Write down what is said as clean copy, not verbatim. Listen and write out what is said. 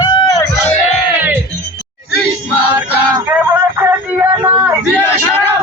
কে বলেছে জিয়া নাই?